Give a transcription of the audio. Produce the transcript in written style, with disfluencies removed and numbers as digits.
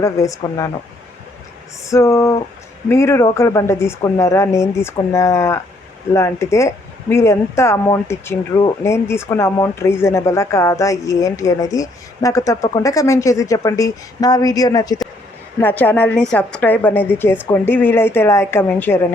వేసుకున్నాను. సో మీరు రోకలి బండ తీసుకున్నారా? నేను తీసుకున్న లాంటిదే? మీరు ఎంత అమౌంట్ ఇచ్చిండ్రు? నేను తీసుకున్న అమౌంట్ రీజనబులా కాదా ఏంటి అనేది నాకు తప్పకుండా కమెంట్ చేసి చెప్పండి. నా వీడియో నచ్చితే నా ఛానల్ని సబ్స్క్రైబ్ అనేది చేసుకోండి. వీలైతే like, comment, share.